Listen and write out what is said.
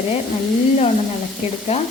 നല്ലോണം ഇളക്കിയെടുക്കുക.